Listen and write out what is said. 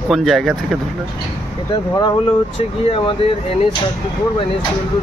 কোন জায়গা থেকে ধরলেন? এটা ধরা হলো হচ্ছে গিয়ে আমাদের NH 34 বা NH 12।